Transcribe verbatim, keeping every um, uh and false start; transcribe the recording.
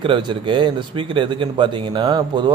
வச்சிருக்கு. இந்த ஸ்பீக்கர் எதுக்குன்னு பார்த்தீங்கன்னா, பொதுவாக.